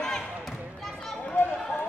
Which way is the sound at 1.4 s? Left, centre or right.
Left.